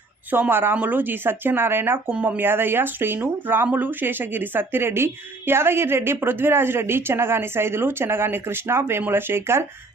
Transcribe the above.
Soma Ramulu, G Satyanarayana, Kumbham Yadaiah, Srinu, Ramulu, Seshagiri Sattireddy, Yadagiri Reddy, Prithviraj Reddy, Chenagani Saidulu, Chenagani Krishna, Vemula Shekhar,